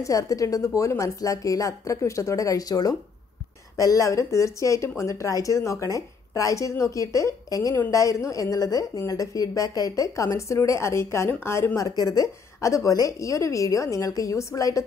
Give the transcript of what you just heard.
ചേർത്തിട്ടുണ്ടെന്ന് പോലും മനസ്സിലാക്കിയില്ല, അത്രയ്ക്കും ഇഷ്ടത്തോടെ കഴിച്ചോളും. അപ്പോൾ എല്ലാവരും തീർച്ചയായിട്ടും ഒന്ന് ട്രൈ ചെയ്ത് നോക്കണേ. ട്രൈ ചെയ്ത് നോക്കിയിട്ട് എങ്ങനെയുണ്ടായിരുന്നു എന്നുള്ളത് നിങ്ങളുടെ ഫീഡ്ബാക്കായിട്ട് കമൻസിലൂടെ അറിയിക്കാനും ആരും മറക്കരുത്. അതുപോലെ ഈ ഒരു വീഡിയോ നിങ്ങൾക്ക് യൂസ്ഫുള്ളായിട്ട്